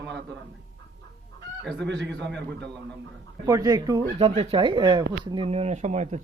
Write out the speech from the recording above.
মারার দরকার নাই। এর চেয়ে বেশি কিছু আমি আর কইতে পারলাম না। আপনারা পর্যায়ে একটু জানতে চাই, হোসেন্দি ইউনিয়নের সম্মানিত।